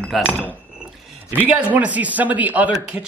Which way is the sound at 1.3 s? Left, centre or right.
Centre.